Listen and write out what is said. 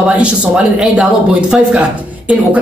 Qabaaisha Soomaalida ay dhahdo 0.5 ka ah in uu ka.